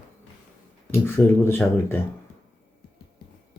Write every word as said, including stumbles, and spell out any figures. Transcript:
x가 일보다 작을 때.